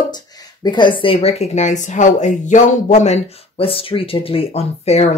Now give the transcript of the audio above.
Because they recognize how a young woman was treated unfairly.